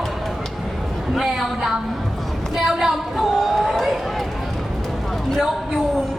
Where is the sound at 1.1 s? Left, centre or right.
Centre.